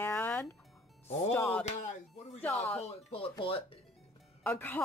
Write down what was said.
And stop. Oh, guys, what do we got? Pull it, pull it, pull it. A